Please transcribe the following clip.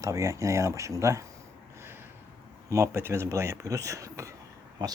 Tabii yine yanı başımda. Muhabbetimizi buradan yapıyoruz.